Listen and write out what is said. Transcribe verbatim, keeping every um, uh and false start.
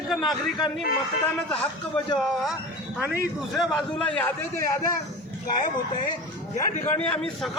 नागरिकांनी मतदानाचा हक्क बजावावा आणि दुसऱ्या बाजूला याद्याच्या याद्या गायब होत आहे. या ठिकाणी आम्ही सकाळ.